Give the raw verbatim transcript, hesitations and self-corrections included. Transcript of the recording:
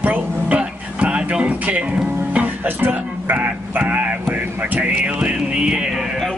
Broke, but I don't care. I strut right by with my tail in the air.